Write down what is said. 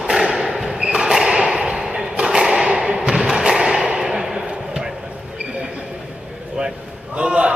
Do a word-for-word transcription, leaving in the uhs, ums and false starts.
No lie.